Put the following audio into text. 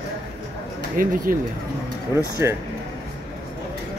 Endi keldi. Bunisichi?